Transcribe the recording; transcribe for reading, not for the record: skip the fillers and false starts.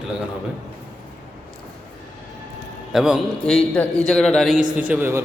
লাগানো হবে। এবং এই জায়গাটা ডাইনিং স্পেস হিসেবে ব্যবহার।